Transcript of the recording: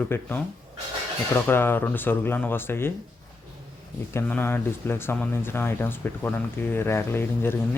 పెట్టాం. ఇక్కడ ఒక రెండు సరుకులు అన్న వస్తాయి. ఈ కిందన డిస్ప్లేకి సంబంధించిన ఐటమ్స్ పెట్టుకోవడానికి ర్యాకులు వేయడం జరిగింది.